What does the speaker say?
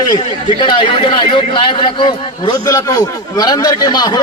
ఇక్కడ యువజన యూత్ నాయకులకు, వృద్ధులకు, వారందరికీ మా.